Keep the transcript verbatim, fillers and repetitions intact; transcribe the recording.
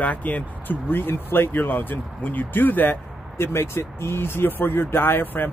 Back in to re-inflate your lungs. And when you do that, it makes it easier for your diaphragm.